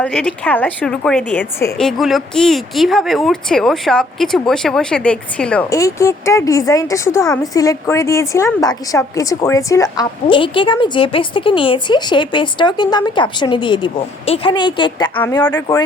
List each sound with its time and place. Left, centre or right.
0.0 s a woman's voice: centre